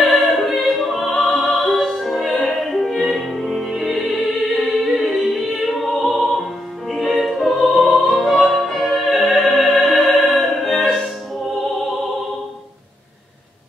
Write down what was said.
Rimase il mio, il tuo con me restò.